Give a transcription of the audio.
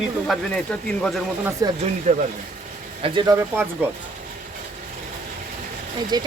নিতে পারবেন, এটা 3 গজের মতন আছে, একজন নিতে পারবেন। আর যেটা হবে 5 গজ। এই যেটা।